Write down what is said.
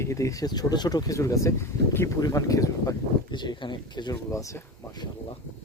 এদেশে ছোট ছোট খেজুর গাছে কি পরিমাণ খেজুর হয়। এই যে এখানে খেজুরগুলো আছে, মাশাআল্লাহ।